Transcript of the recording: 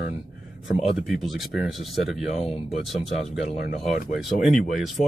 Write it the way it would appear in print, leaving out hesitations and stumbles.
From other people's experiences instead of your own, but sometimes we got to learn the hard way. So anyway, as far